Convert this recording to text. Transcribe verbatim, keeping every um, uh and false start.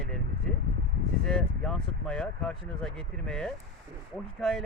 Size yansıtmaya, karşınıza getirmeye, o hikayeleri.